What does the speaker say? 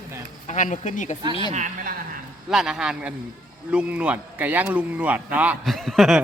อาหารเมื่อคืนนี้กับซิมีน อาหารไหมร้านอาหาร ร้านอาหารอันลุงหนวดไก่ย่างลุงหนวดเนาะ